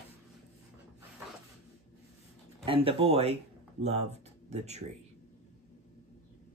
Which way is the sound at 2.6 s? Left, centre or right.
Right.